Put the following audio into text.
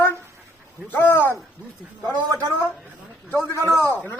টান, টানো বাবা, টানো, জলদি টানো।